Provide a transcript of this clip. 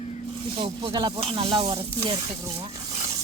இப்போ உப்புகளை போட்டு நல்லா உரசி எடுத்துக்கிடுவோம்.